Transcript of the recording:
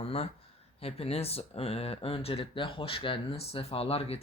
Hepiniz öncelikle hoş geldiniz, sefalar getirdiniz.